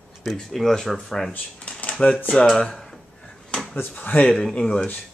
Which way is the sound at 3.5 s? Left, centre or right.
Left.